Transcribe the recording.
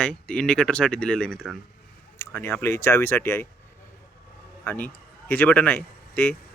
आहे ते इंडिकेटरसाठी दिलेलं आहे मित्रांनो आणि आपले चावीसाठी आहे. आणि हे जे बटन आहे ते.